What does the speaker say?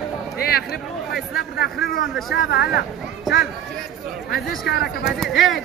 ای آخری فیصله پر د آخری روان ده. شابه هله چل بازیش کاره که بازی. ای.